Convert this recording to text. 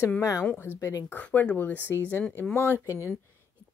Mount has been incredible this season. In my opinion, he'd